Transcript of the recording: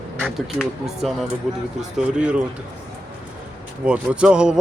Ось такі от місця треба буде відреставрувати. Вот, оця голова.